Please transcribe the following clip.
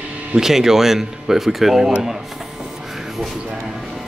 We can't go in, but if we could, we would. I'm going to whoop his ass.